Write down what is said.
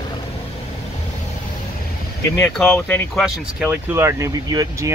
Give me a call with any questions. Kelly Coullard, Newby Buick GM.